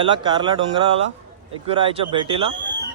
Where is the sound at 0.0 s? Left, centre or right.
Centre.